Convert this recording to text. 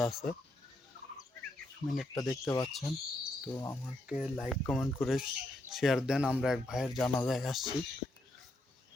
আছে, মিনিটটা দেখতে পাচ্ছেন। তো আমাকে লাইক কমেন্ট করে শেয়ার দেন। আমরা এক ভাইয়ের জানাজায় আসছি।